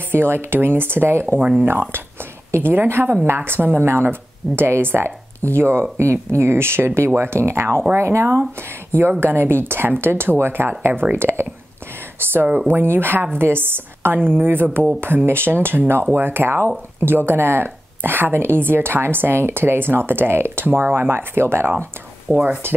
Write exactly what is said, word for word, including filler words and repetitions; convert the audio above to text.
Feel like doing this today or not? If you don't have a maximum amount of days that you're, you, you should be working out right now, you're gonna be tempted to work out every day. So when you have this unmovable permission to not work out, you're gonna have an easier time saying today's not the day, tomorrow I might feel better, or today